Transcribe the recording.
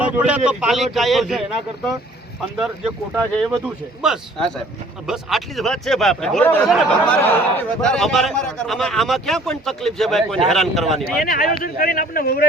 પડે તો પાલિકાએ એના કરતા અંદર જે કોટા છે એ વધુ છે. બસ. હા સાહેબ. બસ આટલી જ વાત છે ભાઈ આપણે, બરોબર છે ને ભાઈ? અમારે આમાં ક્યાં કોઈ તકલીફ છે ભાઈ, કોઈને હેરાન કરવાની વાત? એને આયોજન કરીને આપણે વવરાય.